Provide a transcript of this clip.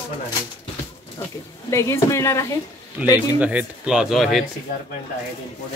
पण आहे. Okay, leggings मिळणार आहे. लेगिन्स आहेत, प्लाझो आहेत. सिगार पॅन्ट आहेत, इम्पोर्टेड.